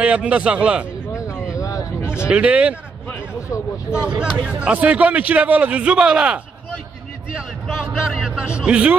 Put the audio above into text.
Yadında saxla. Bildin? Aseykom iki dəfə olacaq. Üzü bağla. Üzü.